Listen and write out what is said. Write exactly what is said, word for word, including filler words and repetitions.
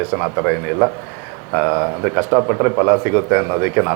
ಆ ಥರ ಏನಿಲ್ಲ. ಅಂದರೆ ಕಷ್ಟಪಟ್ಟರೆ ಫಲ ಸಿಗುತ್ತೆ ಅನ್ನೋದಕ್ಕೆ ನಾನು.